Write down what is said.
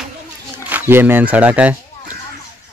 ये मेन सड़क है।